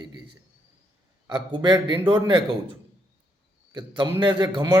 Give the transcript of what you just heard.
ગઈ છે. આ કુબેર ડિંડોરને કહું છું કે તમને જે ઘમંડ.